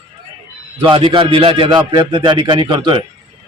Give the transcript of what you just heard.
जो अधिकार दिला त्याचा प्रयत्न त्या ठिकाणी करतोय.